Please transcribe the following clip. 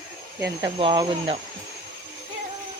ఎంత బాగుందో.